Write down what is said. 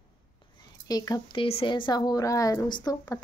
एक हफ्ते से ऐसा हो रहा है दोस्तों, पता।